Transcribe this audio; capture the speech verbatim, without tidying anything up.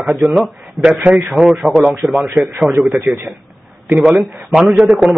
রাখার জন্য ব্যবসায়ী সহ সকল অংশের মানুষের সহযোগিতা চেয়েছেন। তিনি বলেন, মানুষ যাতে কোনো।